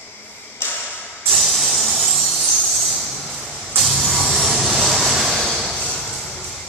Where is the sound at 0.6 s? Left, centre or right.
Left.